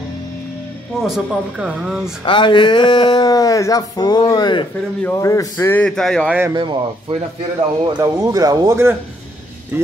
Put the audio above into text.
Pô, eu sou Pablo Carranza. Aê, já foi. Feira Miolos. Perfeito, aí ó, é mesmo, ó. Foi na feira da Ugra, Ogra. E